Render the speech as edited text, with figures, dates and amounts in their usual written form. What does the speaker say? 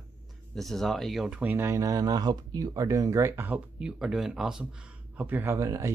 This is All Ego 2099. I hope you are doing great. I hope you are doing awesome. Hope you're having a